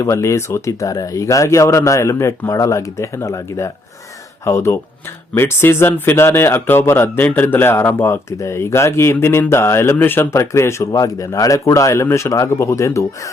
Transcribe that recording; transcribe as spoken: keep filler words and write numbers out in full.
ಅಲ್ಲಿ ಸೋತಿದ್ದಾರೆ. ಹೀಗಾಗಿ ಅವರನ್ನ ಎಲಿಮಿನೇಟ್ ಮಾಡಲಾಗಿದೆ ಎನ್ನಲಾಗಿದೆ. ಹೌದು, mid season finale October ಹದಿನೆಂಟರಿಂದಲೇ ಆರಂಭವಾಗ್ತಿದೆ. ಹೀಗಾಗಿ ಇಂದಿನಿಂದ ಎಲಿಮಿನೇಷನ್ ಪ್ರಕ್ರಿಯೆ ಶುರುವಾಗಿದೆ. ನಾಳೆ ಕೂಡ ಎಲಿಮಿನೇಷನ್ ಆಗಬಹುದೆಂದು.